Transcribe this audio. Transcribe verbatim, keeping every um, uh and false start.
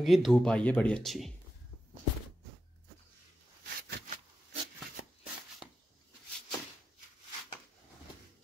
धूप आई है बड़ी अच्छी।